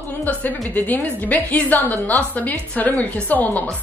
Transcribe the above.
Bunun da sebebi dediğimiz gibi İzlanda'nın aslında bir tarım ülkesi olmaması.